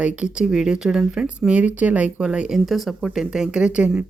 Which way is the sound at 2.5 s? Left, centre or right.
Centre.